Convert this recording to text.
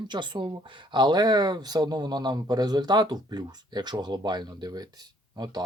Тимчасово, але все одно воно нам по результату в плюс, якщо глобально дивитись. Отак.